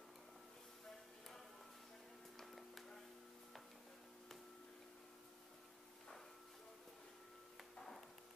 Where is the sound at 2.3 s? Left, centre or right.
Centre.